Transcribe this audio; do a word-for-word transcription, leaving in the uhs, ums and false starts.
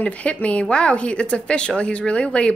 Of hit me, wow, he it's official, he's really labeled.